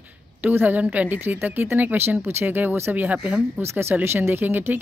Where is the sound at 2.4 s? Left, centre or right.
Right.